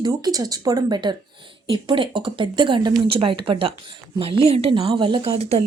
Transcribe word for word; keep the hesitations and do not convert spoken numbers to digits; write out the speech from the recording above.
దూకి చచ్చిపోవడం బెటర్. ఇప్పుడే ఒక పెద్ద గండం నుంచి బయటపడ్డా. మళ్ళీ అంటే నా వల్ల కాదు తల్లి.